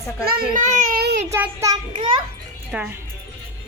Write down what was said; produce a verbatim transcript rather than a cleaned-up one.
सकाळ खेळते. काय?